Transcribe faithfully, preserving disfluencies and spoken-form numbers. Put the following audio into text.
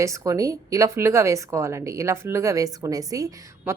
వేసుకొని ఇలా ఫుల్గా వేసుకోవాలండి. ఇలా ఫుల్గా వేసుకునేసి.